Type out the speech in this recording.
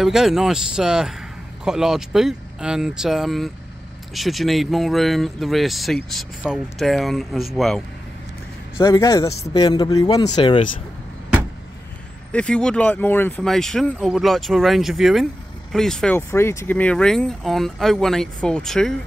There we go, nice, quite large boot, and should you need more room, the rear seats fold down as well. So there we go, that's the BMW 1 Series. If you would like more information or would like to arrange a viewing, please feel free to give me a ring on 01842